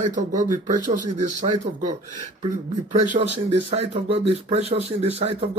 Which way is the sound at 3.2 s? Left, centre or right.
Right.